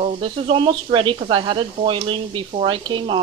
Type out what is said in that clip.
So this is almost ready because I had it boiling before I came on.